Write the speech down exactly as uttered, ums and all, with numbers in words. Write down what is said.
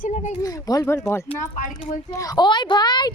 বল বল বল। না, পার্কে বলছে। ওই ভাই।